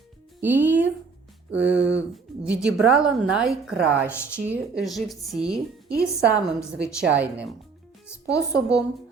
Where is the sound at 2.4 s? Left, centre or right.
Centre.